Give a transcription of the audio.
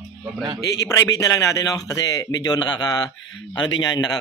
I-private na lang natin, no? Kasi medyo ano din yan,